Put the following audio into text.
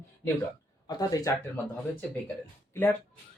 Newton. অর্থাৎ এই চারটের মধ্যে হবে হচ্ছে বেকারেল। ক্লিয়ার?